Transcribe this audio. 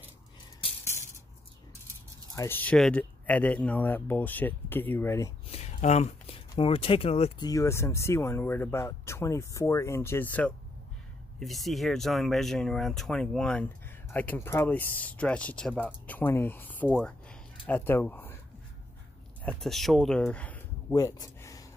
I should edit and all that bullshit, get you ready. When we're taking a look at the USMC one, we're at about 24 inches. So if you see here, it's only measuring around 21. I can probably stretch it to about 24 at the shoulder width.